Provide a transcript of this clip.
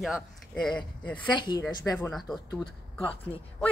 Fehéres bevonatot tud kapni.